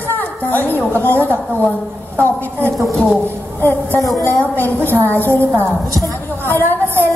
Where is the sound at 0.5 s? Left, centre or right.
Left.